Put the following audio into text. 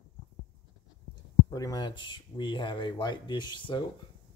Pretty much, we have a white dish soap.